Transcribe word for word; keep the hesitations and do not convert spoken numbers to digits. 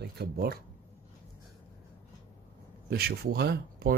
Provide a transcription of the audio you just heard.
نكبر، تشوفوها.